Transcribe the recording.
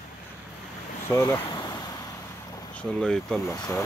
صالح، ان شاء الله يطلع صالح.